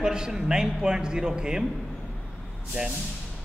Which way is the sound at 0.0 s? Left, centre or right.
Centre.